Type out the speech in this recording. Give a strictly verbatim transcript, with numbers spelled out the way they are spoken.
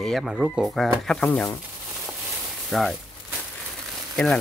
Vậy mà rốt cuộc khách không nhận. Rồi cái là.